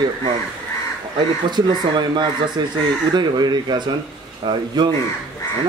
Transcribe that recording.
अहिले पछिल्लो समयमा जसै चाहिँ उदय भइरहेका छन् यङ हैन।